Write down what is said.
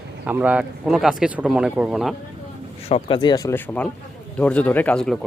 আমরা কোনো কাজকে ছোট মনে করব না, সব কাজই আসলে সমান। ধৈর্য ধরে কাজগুলো।